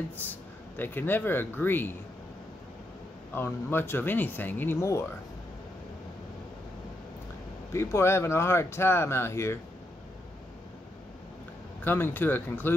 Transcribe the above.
They can never agree on much of anything anymore. People are having a hard time out here coming to a conclusion.